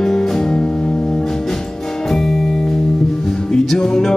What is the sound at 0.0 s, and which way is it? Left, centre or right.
Music, centre.